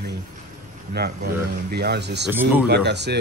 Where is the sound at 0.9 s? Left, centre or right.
Right.